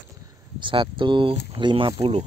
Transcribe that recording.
150.